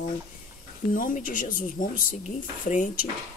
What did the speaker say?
Em nome de Jesus, vamos seguir em frente.